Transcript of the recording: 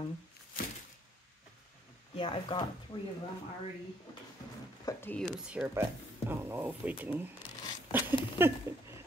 Yeah, I've got three of them already put to use here, but I don't know if we can.